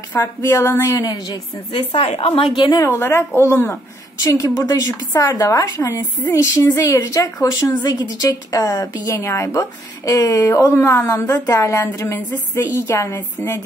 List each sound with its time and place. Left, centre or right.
0.1 s a woman's voice: left
1.9 s a woman's voice: left
2.8 s a woman's voice: left
4.2 s a woman's voice: left